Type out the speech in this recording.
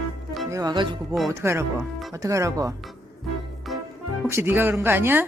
왜 와가지고 뭐 어떡하라고? 어떡하라고? 혹시 네가 그런 거 아니야?